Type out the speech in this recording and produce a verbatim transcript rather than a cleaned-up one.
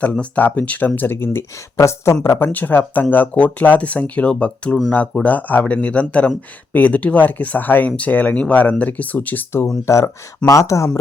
స్థాపించడం జరిగింది. ప్రస్తుతం ప్రపంచవ్యాప్తంగా కోట్లాది సంఖ్యలో భక్తులు ఉన్నా కూడా ఆవిడ నిరంతరం ఎదుటివారికి సహాయం చేయాలని వారందరికీ సూచిస్తూ ఉంటారు. మాతా.